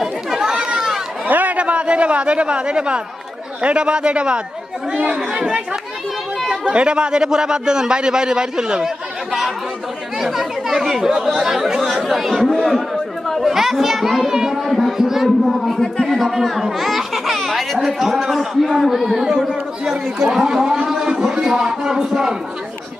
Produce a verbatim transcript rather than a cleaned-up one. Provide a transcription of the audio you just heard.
এটা বাদ, এটা বাদ, এটা বাদ, এটা বাদ, এটা বাদ, এটা বাদ, এটা বাদ, এটা পুরা বাদ দিয়ে দেন, বাইরে বাইরে বাইরে চলে যাবে।